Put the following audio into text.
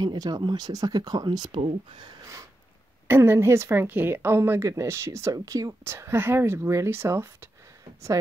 Painted a lot more, so it's like a cotton spool. And then here's Frankie. Oh my goodness, she's so cute. Her hair is really soft. So